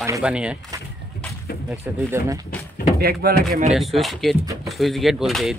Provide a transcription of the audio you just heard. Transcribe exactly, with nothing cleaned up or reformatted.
पानी पानी है, देख सकते हो इधर में। बैक वाला camera. Switch gate, switch gate बोलते हैं।